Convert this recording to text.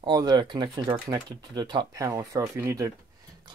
All the connections are connected to the top panel, so if you need to